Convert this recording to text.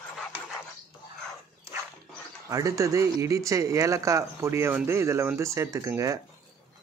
அடுத்தது இடித்த ஏலக்காய் பொடியை வந்து இதில் வந்து சேர்த்துக்குங்க.